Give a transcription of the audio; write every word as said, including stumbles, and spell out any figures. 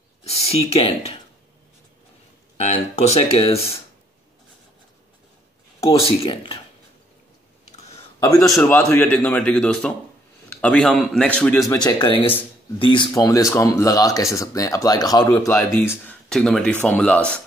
secant and cosec is cosecant. अभी तो शुरुआत हुई है ट्रिग्नोमेट्री की दोस्तों, अभी हम नेक्स्ट वीडियोस में चेक करेंगे these formulas को हम लगा कैसे सकते हैं, apply how to apply these trigonometry formulas.